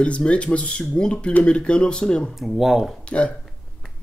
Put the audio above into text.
Infelizmente, mas o segundo PIB americano é o cinema. Uau! É.